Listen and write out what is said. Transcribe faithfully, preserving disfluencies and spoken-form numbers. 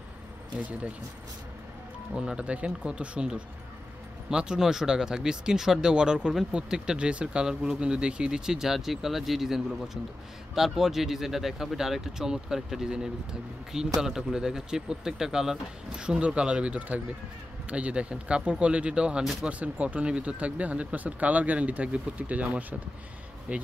এই যে দেখেন ওড়নাটা দেখেন কত সুন্দর, মাত্র নয়শো টাকা থাকবে। স্ক্রিনশট দিয়ে অর্ডার করবেন। প্রত্যেকটা ড্রেসের কালারগুলো কিন্তু দেখিয়ে দিচ্ছি, যার যে কালার যে ডিজাইনগুলো পছন্দ। তারপর যে ডিজাইনটা দেখাবে এটা আরেকটা চমৎকার একটা ডিজাইনের ভিতর থাকবে। গ্রিন কালারটা খুলে দেখাচ্ছি, প্রত্যেকটা কালার সুন্দর কালারের ভিতর থাকবে। এই যে দেখেন কাপড় কোয়ালিটিটাও হান্ড্রেড পার্সেন্ট কটনের ভিতর থাকবে, hundred percent colour guarantee থাকবে প্রত্যেকটা জামার সাথে। এই।